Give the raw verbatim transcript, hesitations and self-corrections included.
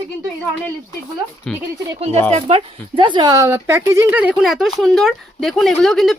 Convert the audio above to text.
কিন্তু এই ধরনের লিপস্টিক গুলো দেখে দিচ্ছি, দেখুন জাস্ট একবার, জাস্ট প্যাকেজিংটা দেখুন, এত সুন্দর। দেখুন, এগুলো কিন্তু।